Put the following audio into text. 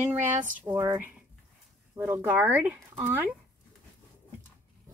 Rest or little guard on.